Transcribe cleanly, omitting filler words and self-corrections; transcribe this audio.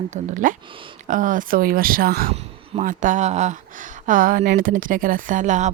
ಮಂತೊಂದುಲ್ಲೆ. So ಈ ವರ್ಷ ಮಾತ ನೆನೆತನಂಚಿನ ಕೆಲಸ.